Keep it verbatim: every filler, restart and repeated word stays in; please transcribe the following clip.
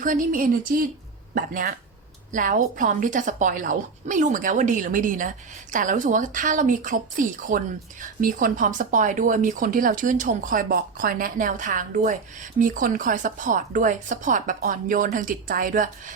พื่อนที่มี energy แบบเนี้ย แล้วพร้อมที่จะ spoil เรา ไม่รู้เหมือนกันว่าดีหรือไม่ดีนะ แต่เรารู้สึกว่าถ้าเรามีครบสี่คน มีคนพร้อม spoil ด้วย มีคนที่เราชื่นชมคอยบอกคอยแนะแนวทางด้วย มีคนคอย support ด้วย support แบบอ่อนโยนทางจิตใจด้วย